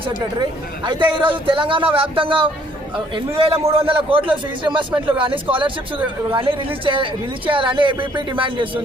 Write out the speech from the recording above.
Secretary. అయితే ఈరోజు తెలంగాణ వ్యాప్తంగా 8,300 కోట్ల ఫీజు రింబర్స్మెంట్లు కానీ స్కాలర్షిప్స్ కానీ రిలీజ్ చేయాలని ఏబీవీపీ డిమాండ్ చేస్తుంది.